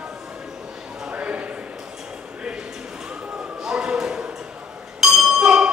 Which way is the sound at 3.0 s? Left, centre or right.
Centre.